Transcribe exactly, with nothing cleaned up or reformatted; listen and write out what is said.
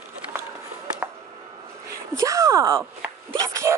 Y'all, these candles.